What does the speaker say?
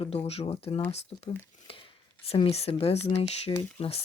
Продовжувати наступи. Самі себе знищують, на